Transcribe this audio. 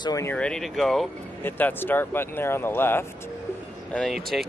So when you're ready to go, hit that start button there on the left, and then you take